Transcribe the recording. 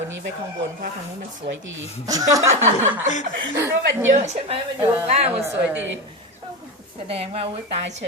นี้ไว้ข้างบนเพราะทางนู้นมันสวยดี เพราะมันเยอะใช่ไหมมันอยู่ข้างล่างมันสวยดี แสดงว่าโอ้ยตายเฉ